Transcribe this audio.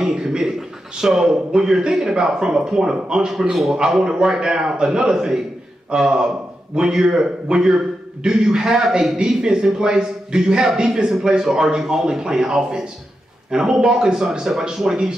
Being committed. So when you're thinking about from a point of entrepreneur, I want to write down another thing. Do you have a defense in place? Do you have defense in place, or are you only playing offense? And I'm going to walk in some of this stuff. I just want to give you